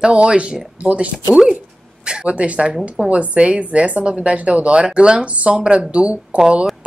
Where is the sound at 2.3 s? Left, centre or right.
Right.